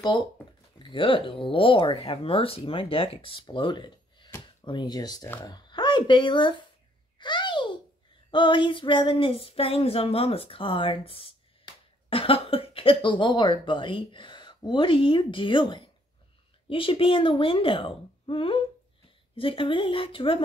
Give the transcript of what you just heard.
Oh, good Lord, have mercy. My deck exploded. Let me just, hi, Bailiff. Hi. Oh, he's rubbing his fangs on Mama's cards. Oh, good Lord, buddy. What are you doing? You should be in the window. Hmm? He's like, I really like to rub